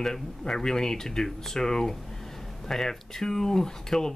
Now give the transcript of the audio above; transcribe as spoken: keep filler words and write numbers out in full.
That I really need to do. So I have two kilovolts.